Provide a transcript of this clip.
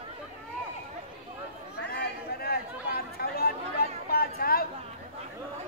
Bên đây, số 3 6 lên, đi lên, 3 6.